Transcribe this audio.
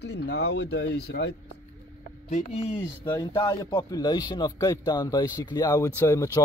Nowadays, right, there is the entire population of Cape Town, basically, I would say majority.